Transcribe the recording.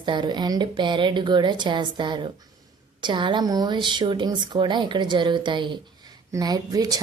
And parade కూడా చేస్తారు. చాలా మూవీస్ షూటింగ్స్ కూడా ఇక్కడ జరుగుతాయి. Night view.